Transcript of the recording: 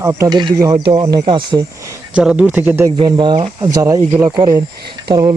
আপনাদের দিকে হয়তো অনেক আছে, যারা দূর থেকে দেখবেন বা যারা এগুলা করেন তারা।